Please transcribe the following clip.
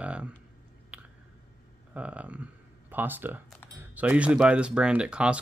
pasta. So I usually buy this brand at Costco.